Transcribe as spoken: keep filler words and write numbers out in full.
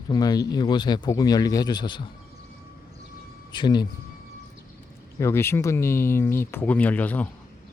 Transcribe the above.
정말 이곳에 복음이 열리게 해주셔서 주님, 여기 신부님이 복음이 열려서.